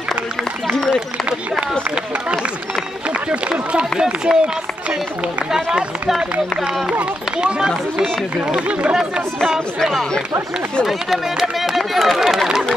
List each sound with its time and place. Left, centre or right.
3.3 s speech: right
5.5 s speech: centre
7.3 s speech: right
10.9 s speech: centre